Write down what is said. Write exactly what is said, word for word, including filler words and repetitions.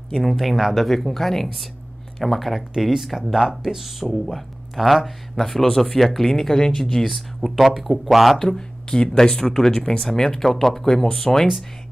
E não tem nada a ver com carência. É uma característica da pessoa, tá? Na filosofia clínica a gente diz o tópico quatro, que da estrutura de pensamento, que é o tópico emoções.